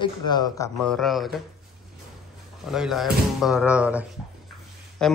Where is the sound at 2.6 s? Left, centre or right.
Centre.